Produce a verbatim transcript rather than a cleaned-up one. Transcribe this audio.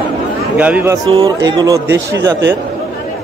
গাভী বাছুর এগুলো দেশি জাতের।